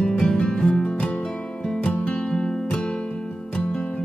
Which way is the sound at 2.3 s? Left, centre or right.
Left.